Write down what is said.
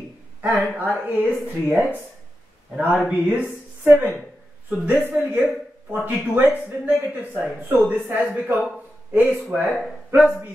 And RA is 3x and RB is 7. So this will give 42x with negative sign. So this has become A square plus B.